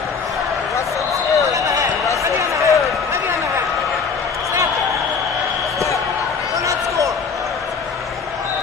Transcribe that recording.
Wrestling score. Heavy on the head. Heavy on the head. Snap it. Snap. Do not score.